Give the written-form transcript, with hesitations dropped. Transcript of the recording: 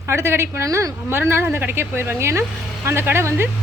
அடுத்த கடைக்கு போனாங்கன்னா மறுநாள் அந்த கடைக்கே போயிடுவாங்க. ஏன்னா அந்த கடை வந்து.